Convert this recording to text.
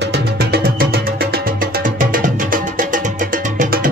(no speech)